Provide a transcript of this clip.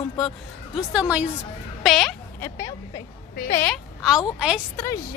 Dos tamanhos P, é P ou P? P ao extra G.